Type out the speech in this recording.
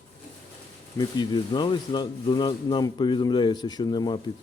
Ми під'єднались, нам повідомляється, що нема.